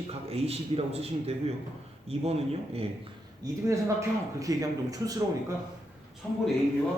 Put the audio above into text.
각 ACD라고 쓰시면 되고요. 2번은요. 예. 이등변 삼각형 그렇게 얘기하면 너무 촌스러우니까 선분 AB와